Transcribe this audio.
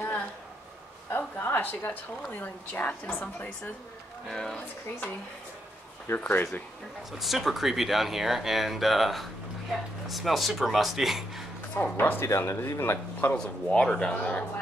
Yeah. Oh gosh, it got totally jacked in some places. Yeah. That's crazy. You're crazy. So it's super creepy down here, and it smells super musty. It's all rusty down there. There's even puddles of water down there.